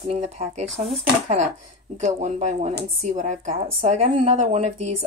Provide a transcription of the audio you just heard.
Opening the package, so I'm just going to kind of go one by one and see what I've got. So I got another one of these.